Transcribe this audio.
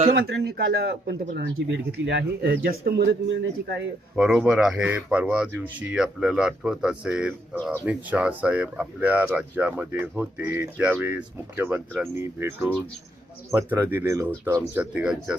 मुख्यमंत्र्यांनी काल पंतप्रधानांची भेट घेतलेली आहे. जास्त मदत मिळण्याची काय? बरोबर आहे. परवा दिवशी आपल्याला आठवत असेल, अमित शहा साहेब आपल्या राज्यामध्ये होते, त्यावेळेस मुख्यमंत्र्यांनी भेटून पत्र दिलेलं होतं आमच्या तिघांच्या.